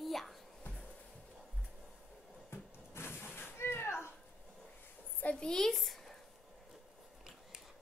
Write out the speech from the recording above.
Yeah. So these.